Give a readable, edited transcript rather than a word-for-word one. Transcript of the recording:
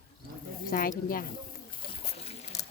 สายเพิ่นย่าน